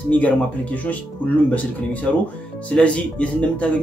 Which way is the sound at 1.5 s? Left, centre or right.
Centre.